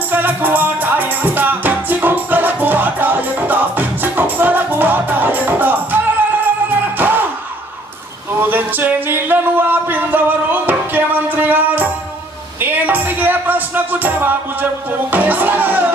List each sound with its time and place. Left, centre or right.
0.1 s music: right
8.4 s a sound: right
12.5 s music: right